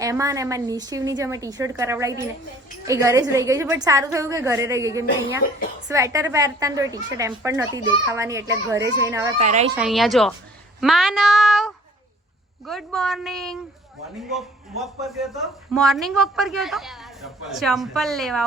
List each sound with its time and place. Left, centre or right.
0.0 s a woman's voice: centre
5.4 s a woman's voice: left
5.9 s a woman's voice: centre
9.4 s a child's voice: centre
9.7 s a man's voice: centre